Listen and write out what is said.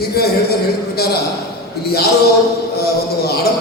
ಈಗ ಹೇಳಿದ ಪ್ರಕಾರ ಇಲ್ಲಿ ಯಾರು ಒಂದು ಆಡಂಬರ.